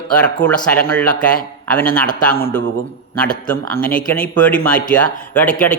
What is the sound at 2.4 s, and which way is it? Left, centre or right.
A man's voice, centre.